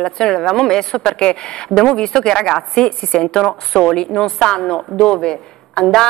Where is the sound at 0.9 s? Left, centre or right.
Left.